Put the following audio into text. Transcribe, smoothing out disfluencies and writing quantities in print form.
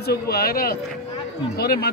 चोक भएर थोरै।